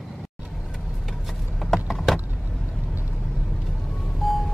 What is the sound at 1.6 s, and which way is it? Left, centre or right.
Vehicle, centre.